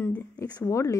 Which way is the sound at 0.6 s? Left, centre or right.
Left.